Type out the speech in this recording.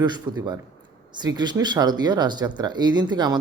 বৃহস্পতিবার শ্রীকৃষ্ণের শারদীয়া রাসযাত্রা। এই দিন থেকে আমাদের।